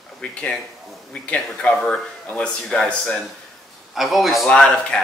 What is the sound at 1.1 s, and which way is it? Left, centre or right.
Speech, centre.